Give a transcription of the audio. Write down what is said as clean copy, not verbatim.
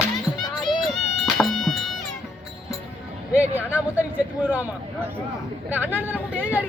ஏய், நீ அண்ணா முத்த நீ செத்து போயிருவாமா. அண்ணன் தானே கூப்பிட்டு எதுக்கு?